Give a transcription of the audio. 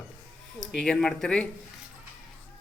ಈಗೇನು ಮಾಡ್ತೀರಿ?